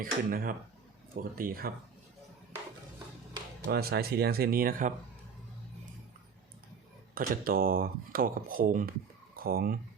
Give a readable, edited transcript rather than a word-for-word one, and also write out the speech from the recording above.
ไม่ขึ้นนะครับ ปกติครับ แต่ว่าสายสีแดงเส้นนี้นะครับ ก็จะต่อเข้ากับโครงของ